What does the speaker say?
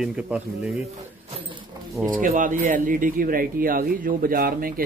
इनके पास मिलेंगी। इसके बाद ये एलईडी की वैरायटी आ गई जो बाजार में।